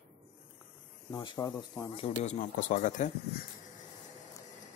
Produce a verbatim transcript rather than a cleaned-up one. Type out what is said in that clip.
नमस्कार दोस्तों, एम के वीडियोज़ में आपका स्वागत है।